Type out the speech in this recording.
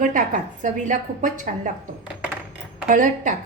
टाका, चवीला खूपच छान लागतो. हळद टाका.